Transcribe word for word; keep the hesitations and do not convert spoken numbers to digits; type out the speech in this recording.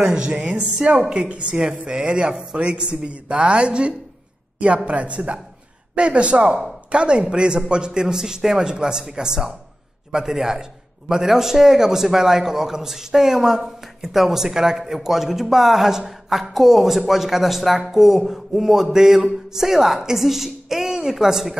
Abrangência, o que que se refere à flexibilidade e à praticidade. Bem, pessoal, cada empresa pode ter um sistema de classificação de materiais. O material chega, você vai lá e coloca no sistema, então você o código de barras, a cor, você pode cadastrar a cor, o modelo, sei lá, existe N classificações.